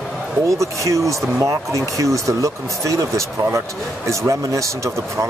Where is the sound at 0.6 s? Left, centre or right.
Right.